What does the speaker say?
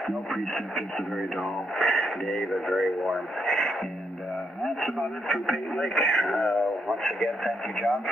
No precip, just a very dull day, but very warm. And that's about it from Paint Lake. Once again, thank you, John,